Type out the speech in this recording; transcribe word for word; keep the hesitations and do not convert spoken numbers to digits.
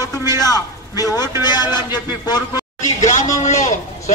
Vote మీద మీ vote వేయాలని చెప్పి కోరుకు. గ్రామంలో.